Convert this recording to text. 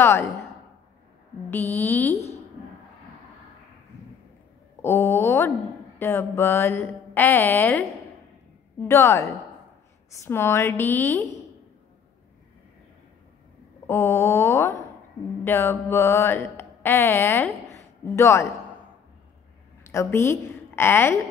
Doll, D O double L doll, small d O double L doll. अभी L.